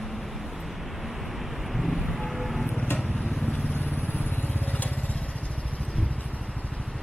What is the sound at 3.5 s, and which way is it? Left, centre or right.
Vehicle, left.